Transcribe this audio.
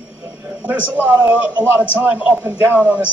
There's a lot of time up and down on a.